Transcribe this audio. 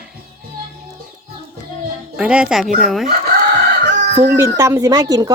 มาได้อจ้ะพี่น้องมา ฝูงบินต่ำสิมากิน